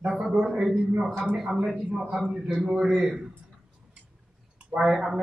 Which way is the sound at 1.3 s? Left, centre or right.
Centre.